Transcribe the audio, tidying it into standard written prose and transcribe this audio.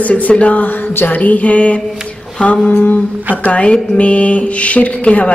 सिलसिला जारी है। हम अकायद में शिर्क के हवाले।